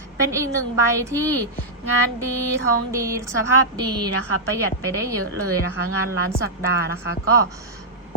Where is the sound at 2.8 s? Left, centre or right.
Centre.